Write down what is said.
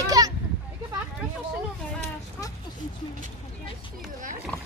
Ik heb eigenlijk best wel zin om straks pas iets meer te gaan sturen.